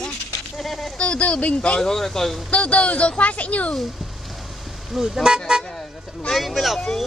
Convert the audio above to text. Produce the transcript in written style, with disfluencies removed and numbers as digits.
Từ từ bình tĩnh. Từ từ rồi khoai sẽ nhừ. Đây mới là Phú.